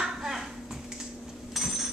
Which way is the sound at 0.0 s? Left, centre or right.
Centre.